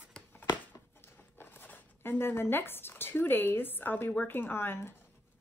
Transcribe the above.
And then the next 2 days, I'll be working on